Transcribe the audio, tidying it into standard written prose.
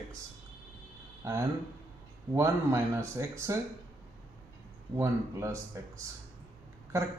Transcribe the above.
X and 1 minus x, 1 plus x. Correct.